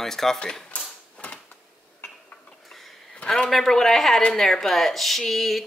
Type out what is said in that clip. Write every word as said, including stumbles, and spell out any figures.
Mommy's coffee. I don't remember what I had in there, but she